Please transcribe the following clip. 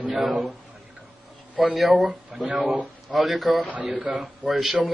Panyawa, Panyawa, Alika, Alika, Wayashem.